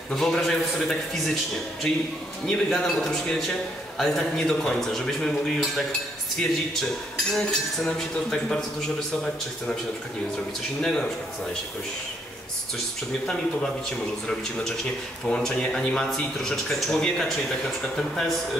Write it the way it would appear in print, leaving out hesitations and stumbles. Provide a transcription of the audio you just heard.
No wyobrażają to sobie tak fizycznie, czyli niby gadam o tym szkielecie, ale tak nie do końca, żebyśmy mogli już tak stwierdzić, czy chce nam się to tak bardzo dużo rysować, czy chce nam się na przykład, nie wiem, zrobić coś innego, na przykład znaleźć jakoś coś z przedmiotami, pobawić się, może zrobić jednocześnie połączenie animacji i troszeczkę człowieka, czyli tak na przykład ten pes.